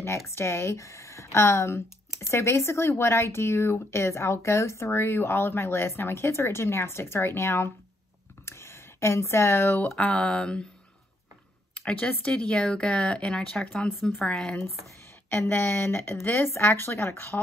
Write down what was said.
Next day. So basically what I do is I'll go through all of my lists. Now my kids are at gymnastics right now. And so I just did yoga and I checked on some friends. And then this, I actually got a call.